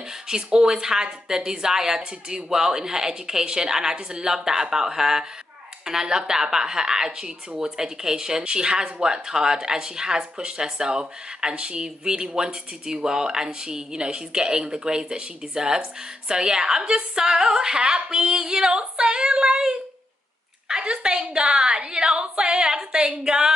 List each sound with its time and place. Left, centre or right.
0.3 s a woman's voice: centre
20.8 s speech: right